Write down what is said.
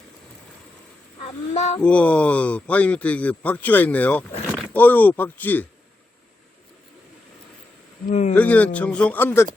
엄마. 우와, 바위 밑에 이게 박쥐가 있네요. 어유, 박쥐. 여기는 청송 안덕.